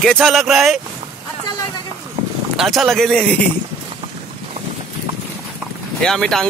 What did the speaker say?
कैसा लग रहा है? अच्छा लग रहा है। अच्छा लगे नहीं। हे आम्ही टांग.